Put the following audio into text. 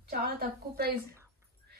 చాలా తక్కువ ప్రైస్.